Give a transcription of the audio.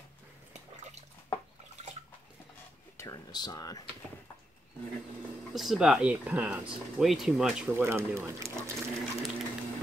Turn this on. This is about 8 pounds. Way too much for what I'm doing.